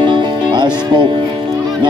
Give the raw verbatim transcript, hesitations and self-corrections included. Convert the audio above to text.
I spoke.